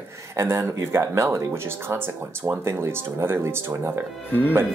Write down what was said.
And then you've got melody, which is consequence. One thing leads to another, leads to another. But